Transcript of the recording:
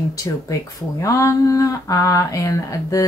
To Big Fuyong in